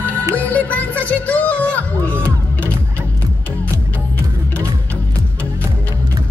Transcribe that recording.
Willy, pensaci tu!